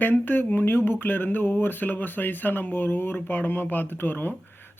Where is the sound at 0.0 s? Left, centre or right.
Left.